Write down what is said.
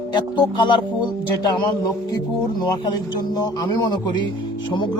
এত কালারফুল, যেটা আমার লক্ষ্মীপুর নোয়াখালীর জন্য আমি মনে করি সমগ্র।